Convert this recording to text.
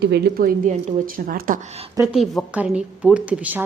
వెళ్ళిపోయింది అంటూ వచ్చిన వార్త ప్రతి ఒక్కరిని పూర్తి విషాద.